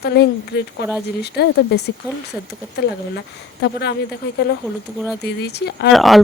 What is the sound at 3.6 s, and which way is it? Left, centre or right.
Speech, left.